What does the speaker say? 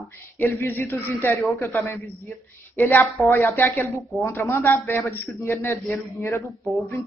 Ele visita os interior, que eu também visito. Ele apoia até aquele do contra, manda a verba, diz que o dinheiro não é dele, o dinheiro é do povo.